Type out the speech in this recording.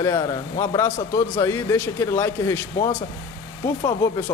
Galera, um abraço a todos aí, deixa aquele like responsa. Por favor, pessoal.